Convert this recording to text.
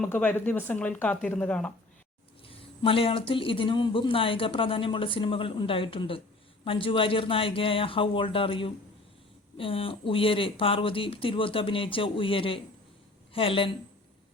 നമുക്ക് വരും ദിവസങ്ങളിൽ കാത്തിരുന്ന് കാണാം. മലയാളത്തിൽ ഇതിനു മുമ്പും നായിക പ്രാധാന്യമുള്ള സിനിമകൾ ഉണ്ടായിട്ടുണ്ട്. Manju Warrier നായികയായ how old are you, Uyare, Parvathy Thiruvothu അഭിനയിച്ച ഉയരെ, ഹെലൻ.